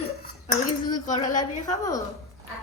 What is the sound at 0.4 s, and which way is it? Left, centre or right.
Dishes, left.